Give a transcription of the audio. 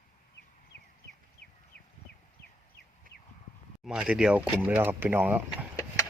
มาทีเดียวคุ้มเลยนะครับพี่น้องเนาะ